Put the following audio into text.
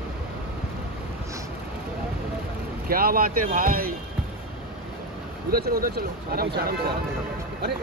क्या बात है भाई, उधर चलो उधर चलो, आराम से आराम से। अरे।